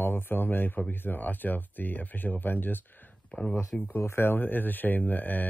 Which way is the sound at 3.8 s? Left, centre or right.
Left.